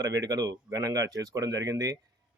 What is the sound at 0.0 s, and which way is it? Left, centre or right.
Speech, right.